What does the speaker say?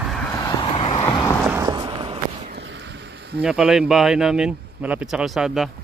Yun nga pala yung bahay namin, malapit sa kalsada.